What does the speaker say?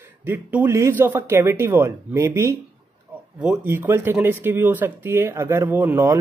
The two leaves of a cavity wall may be, वो equal thickness की भी हो सकती है, अगर वो नॉन।